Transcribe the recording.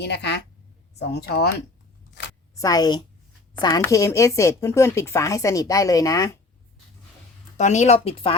นี่นะคะ2ช้อน ใส่ สาร KMS เสร็จเพื่อนๆปิดฝาให้สนิทได้เลยนะ ตอนนี้เราปิดฝา